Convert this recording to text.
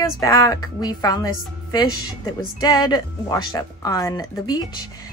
Years back, we found this fish that was dead, washed up on the beach.